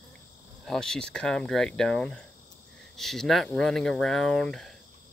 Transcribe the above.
How she's calmed right down. She's not running around.